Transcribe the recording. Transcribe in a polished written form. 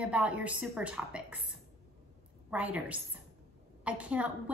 About your super topics. Writers. I cannot